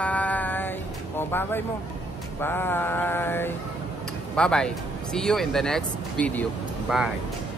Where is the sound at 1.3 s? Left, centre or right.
Centre.